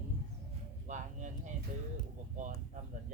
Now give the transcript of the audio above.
วางเงินให้ซื้ออุปกรณ์ทำสัญญา